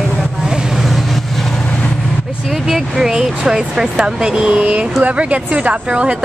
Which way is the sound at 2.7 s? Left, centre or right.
Centre.